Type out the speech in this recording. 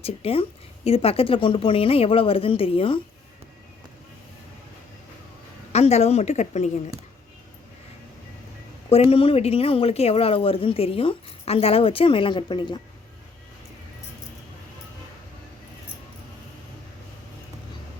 வச்சுக்கிட்டு இது பக்கத்தில் கொண்டு போனீங்கன்னா எவ்வளோ வருதுன்னு தெரியும். அந்த அளவு மட்டும் கட் பண்ணிக்கோங்க. ஒரு 2-3 வெட்டினீங்கன்னா உங்களுக்கே எவ்வளோ அளவு வருதுன்னு தெரியும். அந்த அளவு வச்சு நம்ம எல்லாம் கட் பண்ணிக்கலாம்.